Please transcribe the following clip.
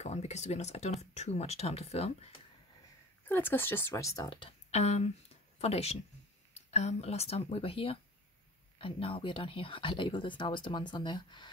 on because, to be honest, I don't have too much time to film. So let's get just right started. Foundation. Last time we were here, and now we are done here. I labeled this now with the months on there.